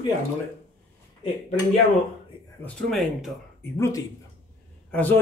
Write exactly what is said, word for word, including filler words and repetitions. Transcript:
Apriamole e prendiamo lo strumento, il blue tip, rasoio.